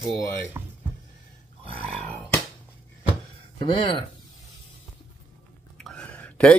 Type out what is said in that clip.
Boy. Wow. Come here. Take.